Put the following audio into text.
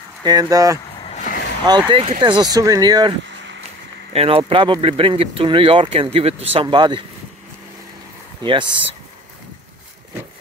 And I'll take it as a souvenir, and I'll probably bring it to New York and give it to somebody. Yes.